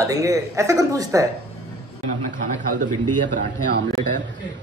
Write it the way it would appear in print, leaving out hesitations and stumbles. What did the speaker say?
देंगे, ऐसे कौन पूछता है। मैं अपना खाना खा तो भिंडी है, पराठे हैं, ऑमलेट है।